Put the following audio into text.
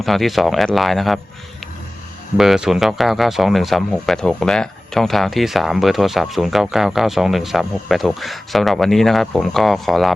ทางที่ 2 add ไลน์นะครับ เบอร์ 0999213686 และช่องทางที่ 3 เบอร์โทรศัพท์ 0999213686 สำหรับวันนี้นะครับผมก็ขอลา